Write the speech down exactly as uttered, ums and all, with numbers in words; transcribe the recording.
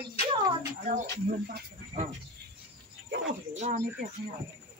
Lalu melompat. Jauh lah ni tiap.